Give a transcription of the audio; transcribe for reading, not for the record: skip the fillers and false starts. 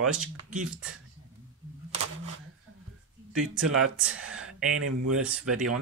Rostgift. Salat. Eine muss, weil die